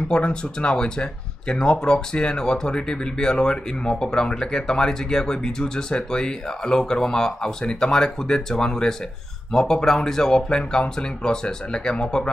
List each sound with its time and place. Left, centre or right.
0.1 s speech: centre